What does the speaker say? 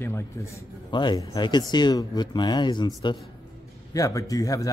Like this. Why? I could see it with my eyes and stuff. Yeah, but do you have that?